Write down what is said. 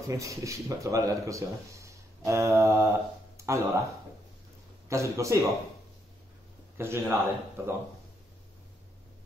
Altrimenti riusciremo a trovare la ricorsione. Allora, caso ricorsivo, caso generale, pardon.